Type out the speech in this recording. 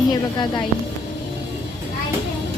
हे बघा गाई.